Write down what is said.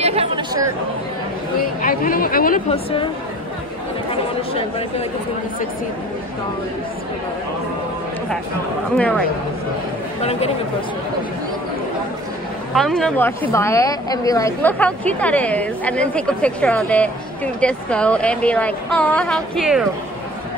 I kind of want a shirt. Wait, I want a poster, and I kind of want a shirt, but I feel like it's gonna be $60 for both. Okay, I'm gonna wait. But I'm getting a poster. I'm gonna watch you buy it and be like, look how cute that is, and then take a picture of it through Dispo and be like, oh, how cute.